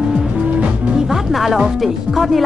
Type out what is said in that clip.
Die warten alle auf dich. Courtney.